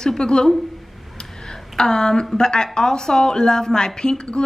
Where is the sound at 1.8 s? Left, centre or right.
Left.